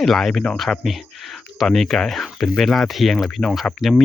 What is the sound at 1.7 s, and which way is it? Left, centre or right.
Speech, centre.